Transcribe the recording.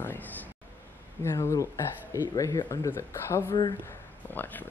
Nice. You got a little F8 right here under the cover. Watch.